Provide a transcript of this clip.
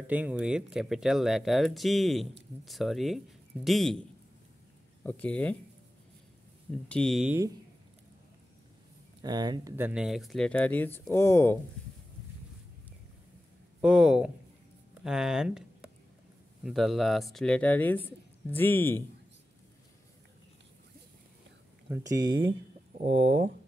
Starting with capital letter G, sorry, D. Okay, D, and the next letter is O, O, and the last letter is G, G, O.